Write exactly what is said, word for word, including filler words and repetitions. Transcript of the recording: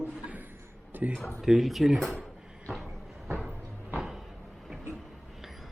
Te- tehlikeli.